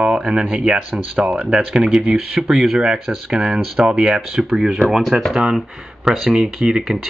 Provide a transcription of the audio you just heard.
And then hit yes, install it. That's going to give you super user access. It's going to install the app super user. Once that's done, press any key to continue.